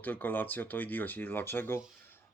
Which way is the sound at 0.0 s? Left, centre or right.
Left.